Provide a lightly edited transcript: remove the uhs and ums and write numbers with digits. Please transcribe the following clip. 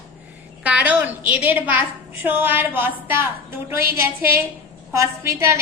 কারণ এদের বাক্স আর বস্তা দুটোই গেছে হসপিটালে।